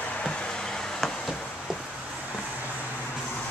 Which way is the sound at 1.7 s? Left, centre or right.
Centre.